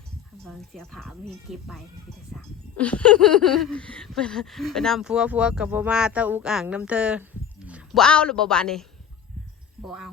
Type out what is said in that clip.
เบิ่งเสียผามีเก็บไปพี่แต่สั่ง ไปนำพัวพัวกับบ่มาตะอุกอ่างน้ำเธอบ่เอาหรือบ่บาดนี่ บ่เอา